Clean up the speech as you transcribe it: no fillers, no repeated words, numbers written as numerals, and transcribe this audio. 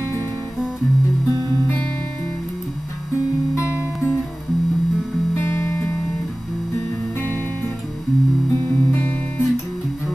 (no speech)